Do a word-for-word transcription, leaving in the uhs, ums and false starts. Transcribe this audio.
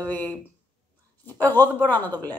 Δηλαδή, εγώ δεν μπορώ να το βλέπω.